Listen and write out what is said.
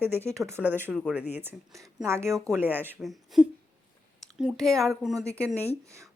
দেখেই ঠোঁট ফোলাতে শুরু করে দিয়েছে, না আগেও কোলে আসবে। উঠে আর কোনো দিকে নেই।